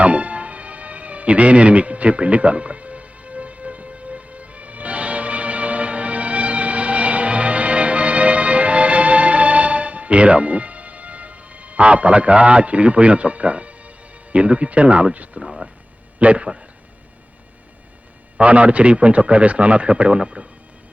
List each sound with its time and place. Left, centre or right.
0.0 s music: right
14.3 s a man's voice: right
15.4 s speech: centre
16.1 s a man's voice: right
18.3 s a man's voice: right